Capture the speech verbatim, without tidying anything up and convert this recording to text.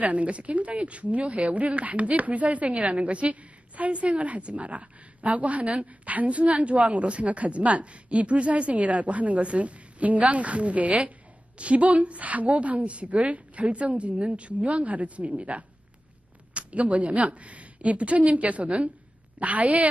라는 것이 굉장히 중요해요. 우리는 단지 불살생이라는 것이 살생을 하지 마라 라고 하는 단순한 조항으로 생각하지만 이 불살생이라고 하는 것은 인간관계의 기본 사고방식을 결정짓는 중요한 가르침입니다. 이건 뭐냐면 이 부처님께서는 나의